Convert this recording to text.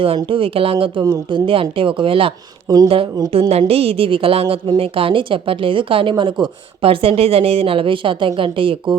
అంటూ వికలాంగత్వం ఉంటుంది అంటే ఒకవేళ ఉంటుందండి. ఇది వికలాంగత్వమే కానీ చెప్పట్లేదు. కానీ మనకు పర్సంటేజ్ అనేది 40% కంటే ఎక్కువ.